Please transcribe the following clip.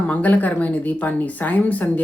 మంగళకరమైన దీపాన్ని సాయం సంధ్య.